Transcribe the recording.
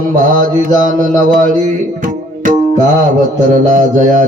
भाजी जान नवाळी कावतरला जया.